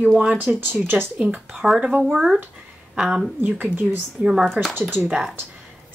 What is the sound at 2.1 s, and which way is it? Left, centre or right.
A woman's voice, centre.